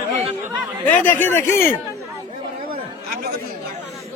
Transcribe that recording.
এই দেখি দেখি।